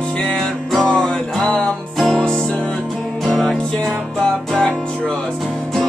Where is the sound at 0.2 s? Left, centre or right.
Centre.